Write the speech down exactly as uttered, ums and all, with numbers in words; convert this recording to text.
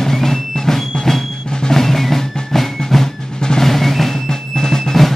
(no speech)